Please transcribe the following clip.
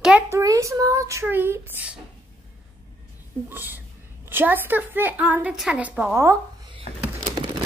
Get 3 small treats just to fit on the tennis ball.